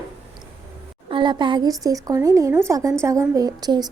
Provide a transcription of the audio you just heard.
అలా ప్యాకెట్స్ తీసుకొని నేను సగం సగం.